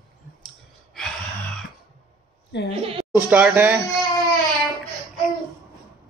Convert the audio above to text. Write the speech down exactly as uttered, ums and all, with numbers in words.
Start है।